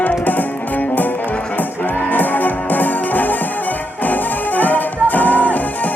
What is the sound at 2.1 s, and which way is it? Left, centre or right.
Music, left.